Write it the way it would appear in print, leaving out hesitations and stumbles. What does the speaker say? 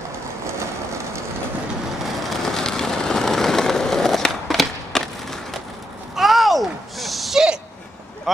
Oh, shit!